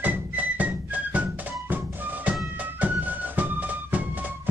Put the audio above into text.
(no speech)